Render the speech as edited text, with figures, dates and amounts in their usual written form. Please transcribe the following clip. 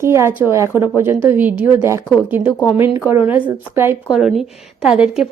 আছো এখনও পর্যন্ত ভিডিও দেখো কিন্তু কমেন্ট করো না, সাবস্ক্রাইব করোনি, তাদেরকে।